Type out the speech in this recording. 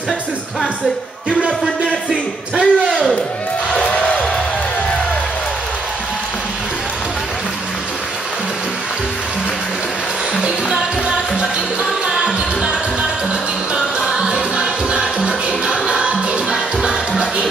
Texas Classic. Give it up for Nancy Taylor.